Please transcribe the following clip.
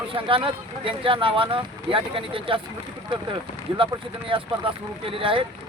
अनुषंगानंच त्यांच्या नावानं या ठिकाणी त्यांच्या स्मृतिप्रित्यर्थ जिल्हा परिषदेने या स्पर्धा सुरू केलेल्या आहेत.